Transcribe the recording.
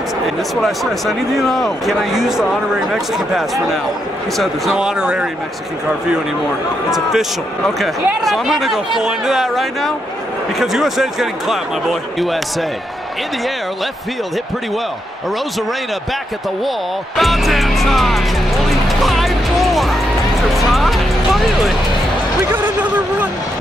And this is what I said. I said, I need to know, can I use the honorary Mexican pass for now? He said, there's no honorary Mexican card for you anymore. It's official. Okay, so I'm gonna go full into that right now because USA is getting clapped, my boy. USA in the air, left field, hit pretty well. Arozarena back at the wall. About damn time. Only 5 more to tie. Finally, we got another run.